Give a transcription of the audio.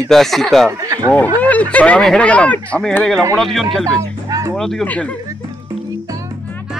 সীতা সীতা। ও আমি হেরে গেলাম, আমি হেরে গেলাম। ওরা দুজন খেলবে, ওরা দুজন খেলবে।